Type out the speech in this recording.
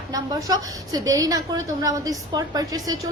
Number সব। So দেরি না করে তোমরা আমাদের স্পট পারচেসে চলে।